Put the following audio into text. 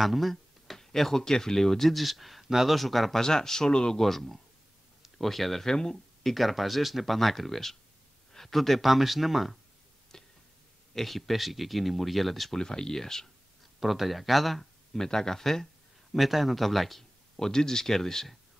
Κάνουμε; Έχω κέφι, λέει ο Τζίτζης, να δώσω καρπαζά σ' όλο τον κόσμο. Όχι, αδερφέ μου, οι καρπαζές είναι πανάκριβες. Τότε πάμε σινεμά. Έχει πέσει και εκείνη η μουργέλα της πολυφαγίας. Πρώτα λιακάδα, μετά καφέ, μετά ένα ταυλάκι. Ο Τζίτζης κέρδισε.